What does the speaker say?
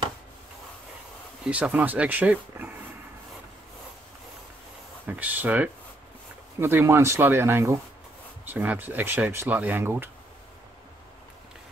Get yourself a nice egg shape, like so. I'm going to do mine slightly at an angle, so I'm going to have this egg shape slightly angled.